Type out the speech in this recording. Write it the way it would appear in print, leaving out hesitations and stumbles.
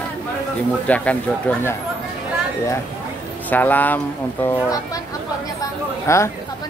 Dimudahkan jodohnya. Ya. Salam untuk Kapan uploadnya, Bang? Hah? Kapan?